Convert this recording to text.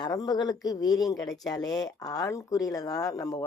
நரம்புகளுக்கு வீரியம் கிடைச்சாலே ஆண்குறியில தான் நம்ம.